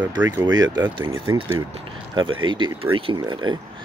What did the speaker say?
Break away at that thing. You think they would have a heyday breaking that, eh?